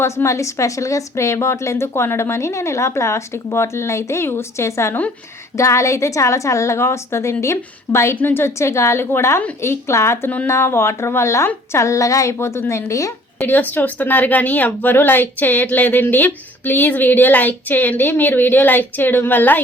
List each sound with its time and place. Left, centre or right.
0.0 s a woman's voice: left
8.1 s a woman's voice: left
13.4 s speech: left